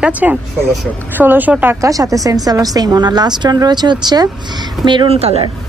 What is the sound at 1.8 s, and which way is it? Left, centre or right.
A woman's voice, right.